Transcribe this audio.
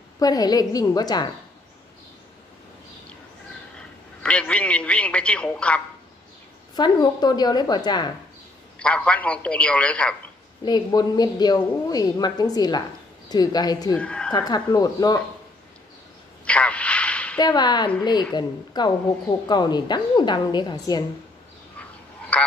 เพิ่นให้เลขวิ่งบ่จ้า เลขวิ่งนี่วิ่งไปที่ 6 ครับ ฟัน 6 ตัวเดียวเลยบ่จ้า ครับ ฟัน 6 ตัวเดียวเลยครับ เลขบนเม็ดเดียว อุ้ย มักจังซี่ล่ะ ถืกก็ให้ถืกคักๆ โลดเนาะ ครับ แต่ว่าอันเลขอัน 9669 นี่ดังๆ เด้ค่ะเซียน ครั